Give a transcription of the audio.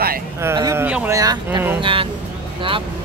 ไหร่อันนี้เพียวหมดเลยนะจากโรงงานนะครับ